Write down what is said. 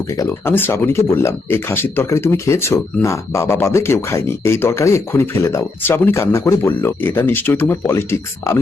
ঢুকে গেল। আমি শ্রাবণীকে বললাম, এই খাসির তরকারি তুমি খেয়েছো? না, বাবা বাদে কেউ খায়নি, এই তরকারি এক্ষুনি ফেলে দাও। শ্রাবণী কান্না করে বলল, এটা নিশ্চয়ই তোমার পলিটিক্স। আমি